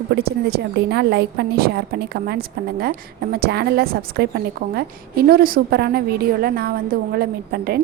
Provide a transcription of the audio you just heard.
பிடிச்சிருந்துச்சு அப்படின்னா லைக் பண்ணி, ஷேர் பண்ணி, கமெண்ட்ஸ் பண்ணுங்கள். நம்ம சேனலை சப்ஸ்கிரைப் பண்ணிக்கோங்க. இன்னொரு சூப்பரான வீடியோவில் நான் வந்து உங்களை மீட் பண்ணுறேன்.